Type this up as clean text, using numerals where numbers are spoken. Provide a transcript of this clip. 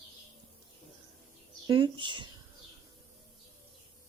3.